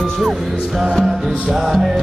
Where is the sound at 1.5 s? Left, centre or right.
Centre.